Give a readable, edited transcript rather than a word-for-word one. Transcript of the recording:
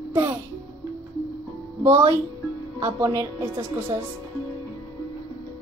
Voy a poner estas cosas.